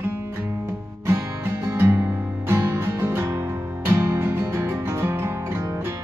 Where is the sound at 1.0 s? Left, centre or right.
Right.